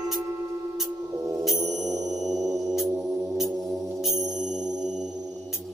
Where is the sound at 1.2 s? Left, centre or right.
Right.